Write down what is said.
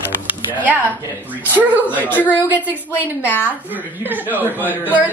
Yeah. Yeah. Get 3 times. Drew gets explained math. If you just No, but Learn.